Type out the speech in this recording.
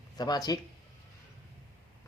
สมาชิก